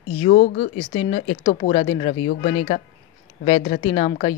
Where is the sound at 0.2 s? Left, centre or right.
Left.